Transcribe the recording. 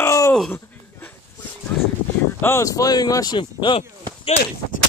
Oh! Oh, it's flaming mushroom. No. Get it.